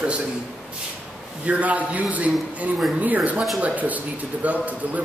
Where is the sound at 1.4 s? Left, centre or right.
Right.